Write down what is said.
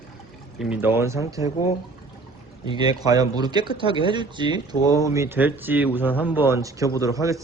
이미 넣은 상태고, 이게 과연 물을 깨끗하게 해줄지 도움이 될지 우선 한번 지켜보도록 하겠습니다.